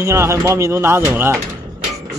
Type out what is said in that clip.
箱还有猫咪都拿走了。